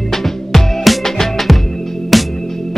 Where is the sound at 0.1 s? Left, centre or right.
Centre.